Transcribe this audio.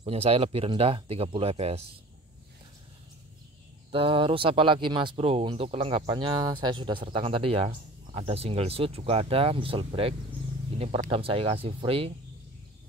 Punya saya lebih rendah 30 fps. Terus apalagi Mas Bro, untuk kelengkapannya saya sudah sertakan tadi ya. Ada single shoot juga ada muzzle brake. Ini peredam saya kasih free.